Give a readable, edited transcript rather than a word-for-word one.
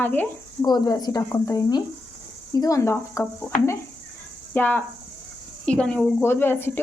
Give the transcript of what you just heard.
ಹಾಗೆ ಗೋಧಿ ಹಸಿಟ್ಟು ಹಾಕ್ಕೊತಾಯಿದ್ದೀನಿ. ಇದು ಒಂದು ಹಾಫ್ ಕಪ್ಪು. ಅಂದರೆ ಈಗ ನೀವು ಗೋಧಿ ಹಸಿಟ್ಟು.